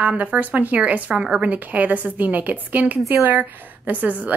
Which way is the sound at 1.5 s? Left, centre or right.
Right.